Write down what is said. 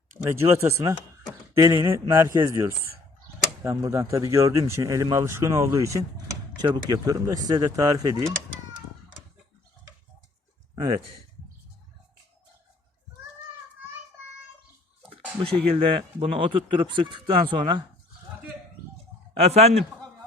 Ve civatasını, deliğini merkezliyoruz. Ben buradan tabi gördüğüm için, elim alışkın olduğu için çabuk yapıyorum da size de tarif edeyim. Evet. Bu şekilde bunu oturtturup sıktıktan sonra efendim.